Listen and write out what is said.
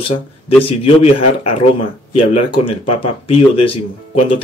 Decidió viajar a Roma y hablar con el Papa Pío X. Cuando